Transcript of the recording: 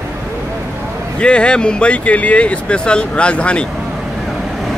ये है मुंबई के लिए स्पेशल राजधानी।